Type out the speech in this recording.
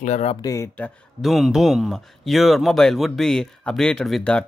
Update, boom boom, your mobile would be updated with that.